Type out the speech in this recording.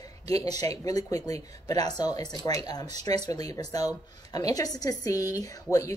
get in shape really quickly, but also it's a great stress reliever. So I'm interested to see what you